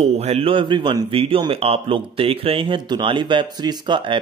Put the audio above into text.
तो hello everyone, video में आप लोग देख रहे हैं दुनाली वेब सीरीज का।